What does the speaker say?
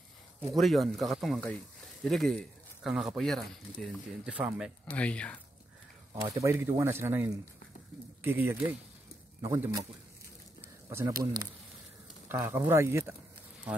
Kukurei ao ni kakatonga ngkai e reke kanga kabwaiara n te farm aei. Aia. Ao te bwai riki teuana ti na nangi ni kekeiaki iai nakon te mwakuri bwa ti na bon kabura i eta. Ao